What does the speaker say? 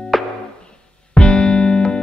(no speech)